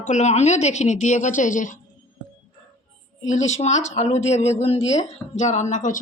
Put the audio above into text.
করলাম, আমিও দেখিনি, দিয়ে গেছে। এই যে ইলিশ মাছ আলু দিয়ে বেগুন দিয়ে যা রান্না করেছি।